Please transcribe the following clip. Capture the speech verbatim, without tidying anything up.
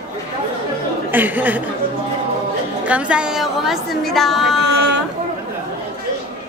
감사해요. 고맙습니다.